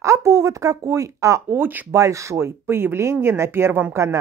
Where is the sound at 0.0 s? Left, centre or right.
Right.